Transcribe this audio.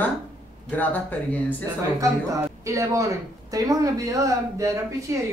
Grata experiencia. Les va a encantar. Y le ponen, te vimos en el video de Adrián Pichi.